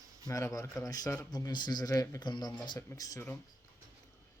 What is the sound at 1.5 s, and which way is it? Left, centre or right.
A man's voice, left.